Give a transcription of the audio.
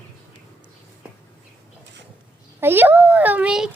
Ayun,